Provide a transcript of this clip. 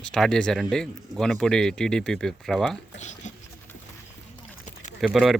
Start చేశారండి. Gonepudi TDP ప్రభ ఫిబ్రవరి.